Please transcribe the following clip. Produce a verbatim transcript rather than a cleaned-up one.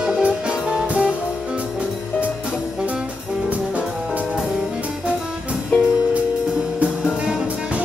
(no speech)